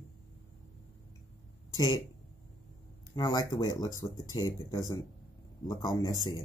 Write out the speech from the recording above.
Tape. And I like the way it looks with the tape. It doesn't look all messy.